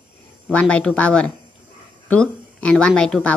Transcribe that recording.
1 by 2 power 2 and 1 by 2 power.